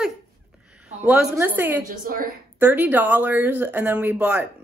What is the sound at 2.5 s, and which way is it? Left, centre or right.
Speech, centre.